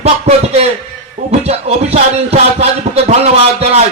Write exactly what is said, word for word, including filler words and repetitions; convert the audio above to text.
পক্ষ থেকে officer in charge রাজীবকে ধন্যবাদ জানাই।